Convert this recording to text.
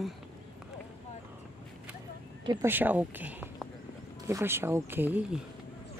Di pa siya okay. Di pa siya okay.